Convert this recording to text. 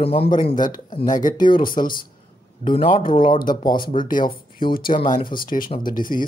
Remembering that negative results do not rule out the possibility of future manifestation of the disease.